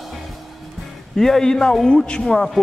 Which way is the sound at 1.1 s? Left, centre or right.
Centre.